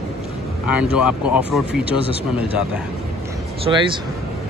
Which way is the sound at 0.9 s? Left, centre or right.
Left.